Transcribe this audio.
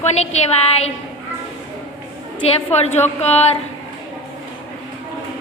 કોને કહેવાય? J for joker.